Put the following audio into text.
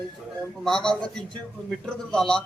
महामार्ग 300 मीटर जर झाला.